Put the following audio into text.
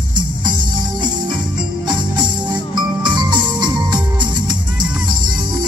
(no speech)